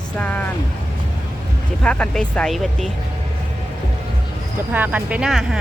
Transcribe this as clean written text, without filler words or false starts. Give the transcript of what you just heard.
ซ่าน สิพากันไปใสเวติ จะพากันไปหน้าห